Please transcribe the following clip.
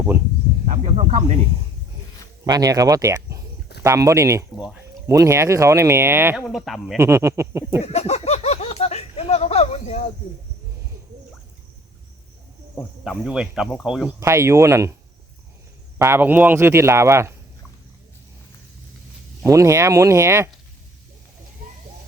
พุ่น สามเหลี่ยมทองคำเนี่ยนี่ บ้านแหกับว่าแตกต่ำบ่นี่นี่ บ่ หมุนแหคือเขาในแหม ยังมันบ่ต่ำแหม ยังมาเขาพาคนแถวสิ โอ้ยต่ำอยู่เว้ยต่ำของเขาอยู่ ไพ่อยู่นั่นปลาบักม่วงซื้อที่ลาว่าหมุนแหหมุนแห